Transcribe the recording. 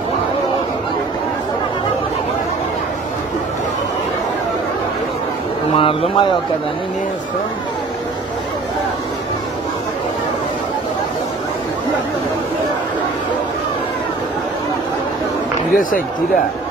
مردم یا کدنی نیست. میره سکتیره.